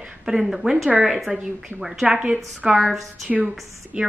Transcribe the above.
But in the winter, it's like you can wear jackets, scarves, toques, ear